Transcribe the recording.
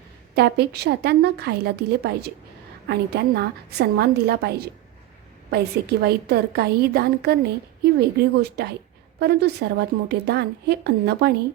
त्यापेक्षा त्यांना खायला दिले पाहिजे आणि त्यांना सन्मान दिला पाहिजे. पैसे किंवा इतर काहीही दान करणे ही वेगळी गोष्ट आहे, परंतु सर्वात मोठे दान हे अन्नपाणी.